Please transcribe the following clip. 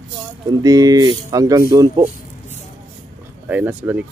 Kundi hanggang doon po. Ayun na sila ni.